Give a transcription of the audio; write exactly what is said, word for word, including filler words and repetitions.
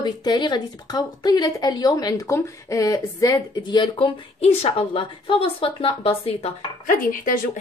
وبالتالي غادي تبقاو طيلة اليوم عندكم الزاد ديالكم ان شاء الله. فوصفتنا بسيطة، غادي نحتاجوا.